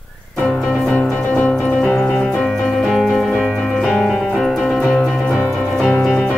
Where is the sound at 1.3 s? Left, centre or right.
Left.